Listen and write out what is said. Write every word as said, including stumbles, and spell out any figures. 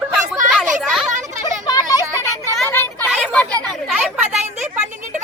గుర్తు రాలేదా? Time time పది అయింది, పన్నెండింటికి.